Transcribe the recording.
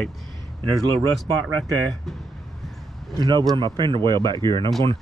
And there's a little rust spot right there. And over my fender well back here. And I'm going to